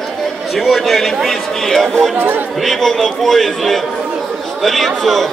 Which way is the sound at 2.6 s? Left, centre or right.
Centre.